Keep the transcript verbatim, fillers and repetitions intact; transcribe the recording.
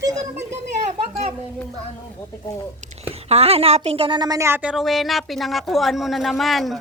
Dito naman kami ah, back up. Yung maano, buti kung Hahanapin ka na naman ni Ate Rowena, pinangakuan mo na naman.